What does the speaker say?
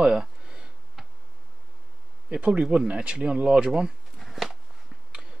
Higher. It probably wouldn't actually on a larger one.